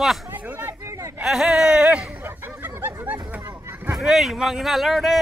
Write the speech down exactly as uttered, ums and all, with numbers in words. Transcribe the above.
Wah. Eh, eh, mang ina lar de.